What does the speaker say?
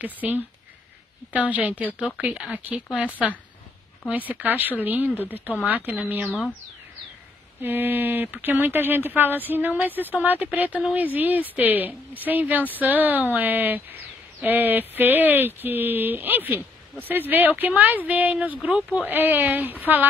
Que sim. Então, gente, eu tô aqui com esse cacho lindo de tomate na minha mão. Porque muita gente fala assim: não, mas esse tomate preto não existe, isso é invenção, é fake, enfim. Vocês vê, o que mais vê aí nos grupos é falar.